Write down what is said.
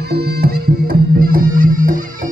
(no speech)